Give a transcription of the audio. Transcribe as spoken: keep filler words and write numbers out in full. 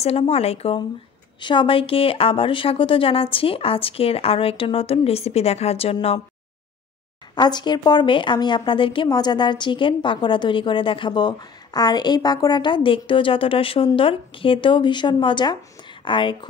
আসসালামু আলাইকুম, সবাইকে আবারও স্বাগত জানাচ্ছি আজকের আরও একটা নতুন রেসিপি দেখার জন্য। আজকের পর্বে আমি আপনাদেরকে মজাদার চিকেন পাকোড়া তৈরি করে দেখাবো। আর এই পাকোড়াটা দেখতেও যতটা সুন্দর, খেতেও ভীষণ মজা আর।